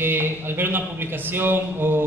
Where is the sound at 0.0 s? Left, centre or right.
Right.